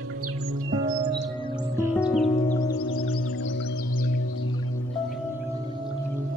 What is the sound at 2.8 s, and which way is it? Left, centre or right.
Music, left.